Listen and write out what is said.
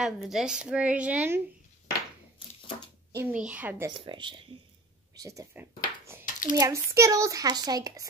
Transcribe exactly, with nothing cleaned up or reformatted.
Have this version, and we have this version, which is different. And we have Skittles, hashtag.